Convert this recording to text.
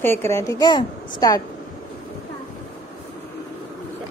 फेंक रहे हैं, ठीक है? स्टार्ट।